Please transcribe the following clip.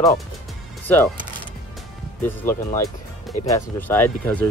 At all. So, this is looking like a passenger side because there's